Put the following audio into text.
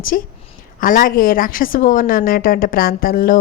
అలాగే రాక్షస భువన్ అనేటువంటి ప్రాంతంలో.